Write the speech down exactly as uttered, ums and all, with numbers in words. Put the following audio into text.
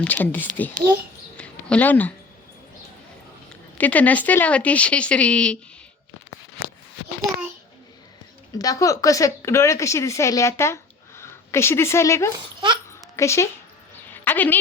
छान दिसते. हो, लाव ना. तिथं नसते लावत यशस्वी. दाखव कसं डोळे कसे दिसायले आता, कसे दिसायले ग, कसे? अगं नीट.